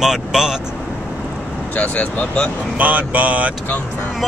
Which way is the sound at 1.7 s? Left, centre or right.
Left.